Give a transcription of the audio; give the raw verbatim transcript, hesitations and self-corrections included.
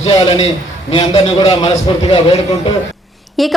చేయాలని మీ అందరినీ కూడా మనస్ఫూర్తిగా వేడుకుంటూ. ఈ.